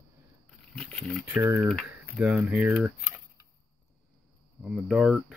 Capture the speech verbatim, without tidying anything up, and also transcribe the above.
Get some interior done here on the dart.